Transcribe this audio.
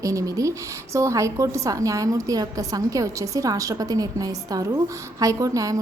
8. So high court న్యాయమూర్తి యొక్క సంఖ్య వచ్చేసి రాష్ట్రపతి నిర్ణయిస్తారు. హైకోర్టు.